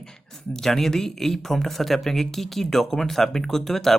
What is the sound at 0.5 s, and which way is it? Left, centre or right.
Speech, centre.